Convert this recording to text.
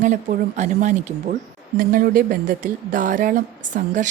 നിങ്ങളെപ്പോഴും അനുമാനിക്കുമ്പോൾ നിങ്ങളുടെ ബന്ധത്തിൽ ധാരാളം സംഘർഷ.